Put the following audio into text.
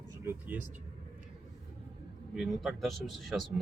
Уже лед есть. Блин, ну так даже сейчас.